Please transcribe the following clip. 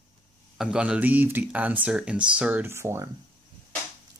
I'm going to leave the answer in surd form.